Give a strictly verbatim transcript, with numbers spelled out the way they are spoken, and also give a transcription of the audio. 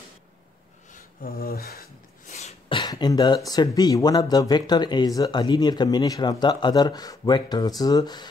Uh, in the set B, one of the vector is a linear combination of the other vectors.